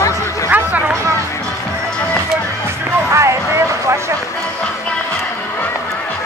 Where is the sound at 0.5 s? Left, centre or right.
Right.